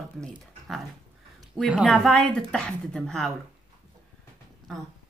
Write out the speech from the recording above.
Dimê de. Halo. Wê bi navayê de tehf didim hawlo.